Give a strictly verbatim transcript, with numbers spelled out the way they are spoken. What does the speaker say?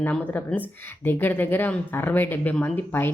నమ్ముతారా ఫ్రెండ్స్, దగ్గర దగ్గర అరవై డెబ్బై మంది పైన.